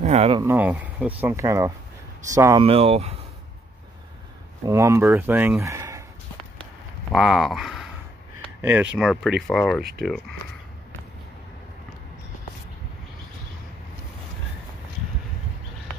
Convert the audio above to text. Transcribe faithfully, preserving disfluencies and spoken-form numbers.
Yeah, I don't know. There's some kind of sawmill lumber thing. Wow. Hey, there's some more pretty flowers too.